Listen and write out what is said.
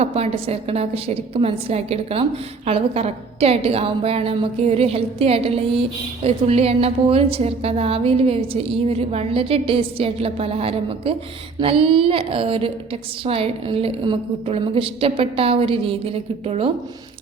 കപ്പായിട്ട് ചേർക്കണം. അതൊക്കെ ശരിക്കും മനസ്സിലാക്കിയെടുക്കണം. അളവ് കറക്റ്റായിട്ട് ആകുമ്പോഴാണ് നമുക്ക് ഈ ഒരു ഹെൽത്തി ആയിട്ടുള്ള ഈ ഒരു തുള്ളി എണ്ണ പോലും ചേർക്കാതെ ആവിയിൽ വേവിച്ച ഈ ഒരു വളരെ ടേസ്റ്റി ആയിട്ടുള്ള പലഹാരം നമുക്ക് നല്ല ഒരു ടെക്സ്ചറായിട്ട് നമുക്ക് കിട്ടുള്ളൂ. നമുക്ക് ഇഷ്ടപ്പെട്ട ആ ഒരു രീതിയിൽ കിട്ടുള്ളൂ.